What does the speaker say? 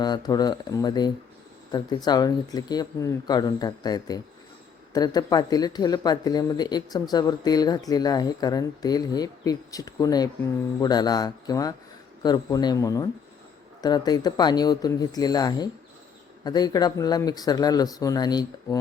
थोडं मध्ये, तर ते चाळून घेतलं की आपण काढून टाकता येते. तर आता पातेले ठेवलं, पातेल्यामध्ये एक चमचाभर तेल घातलेलं आहे, कारण तेल हे पीठ चिटकू नये बुडाला किंवा करपू नये म्हणून. तर आता इथं पाणी ओतून घेतलेलं आहे. आता इकडं आपल्याला मिक्सरला लसूण आणि